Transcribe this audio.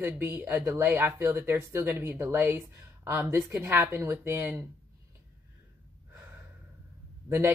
Could be a delay. I feel that there's still going to be delays. This could happen within the next